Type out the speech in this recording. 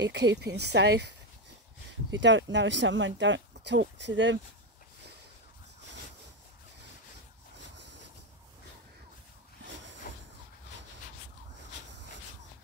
You're keeping safe. If you don't know someone, don't talk to them.